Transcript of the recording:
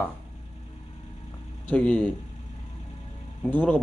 저기 누구라고.